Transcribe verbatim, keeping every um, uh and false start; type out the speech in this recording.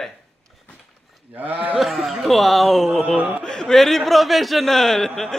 Yeah. Wow, very professional.